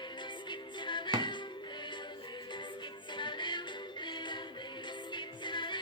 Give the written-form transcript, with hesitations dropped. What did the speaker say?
Skip to my loo, loo, loo, skip to my loo, loo, loo, skip to my loo.